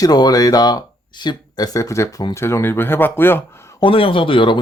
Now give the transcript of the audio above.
레이다 10 SF 제품 최종 리뷰 해봤고요. 오늘 영상도 여러분.